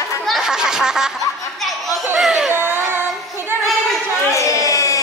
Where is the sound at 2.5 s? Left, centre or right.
Right.